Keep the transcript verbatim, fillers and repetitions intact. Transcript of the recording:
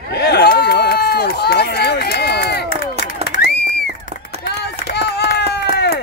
Yeah, there we go. That's score Stellar. There we go. Go Stellar!